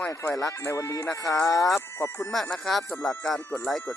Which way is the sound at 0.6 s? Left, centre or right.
Left.